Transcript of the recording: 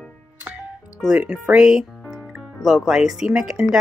Gluten-free, low glycemic index.